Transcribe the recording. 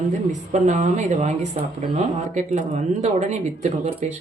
வந்து மிஸ் பண்ணாமல் இதை வாங்கி சாப்பிடணும். மார்க்கெட்டில் வந்த உடனே வித்துடும். சுகர்.